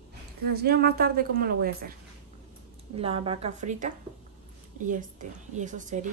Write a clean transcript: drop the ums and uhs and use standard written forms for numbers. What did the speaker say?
Les enseño más tarde cómo lo voy a hacer. La vaca frita. Y eso sería.